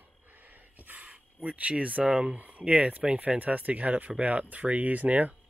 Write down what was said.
Which is, yeah, it's been fantastic. Had it for about 3 years now.